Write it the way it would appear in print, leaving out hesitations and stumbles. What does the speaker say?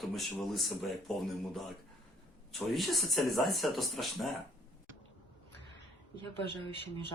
Тому що вели себе як повний мудак. Чоловіча соціалізація — то страшне. Я вважаю, що між.